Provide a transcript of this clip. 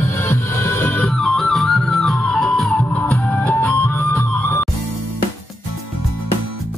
(no speech)